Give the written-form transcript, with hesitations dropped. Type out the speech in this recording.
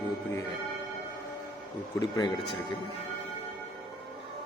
மிகப்பெரிய ஒரு குடிப்பினை கிடச்சிருக்கு.